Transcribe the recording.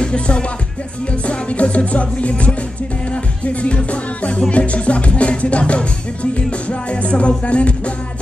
So I can't see outside because it's ugly and tainted, and I can't see the fine frame from pictures I painted. I felt empty and dry as I wrote down and cried.